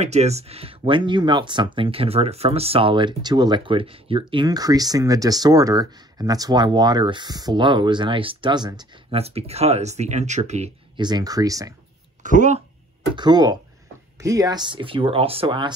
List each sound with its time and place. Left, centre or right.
0.0 s speech: right
12.2 s speech: right
13.1 s speech: centre